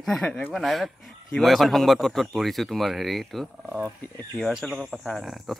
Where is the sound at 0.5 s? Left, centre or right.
Centre.